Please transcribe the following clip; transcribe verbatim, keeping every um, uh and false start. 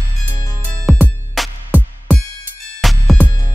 (no speech)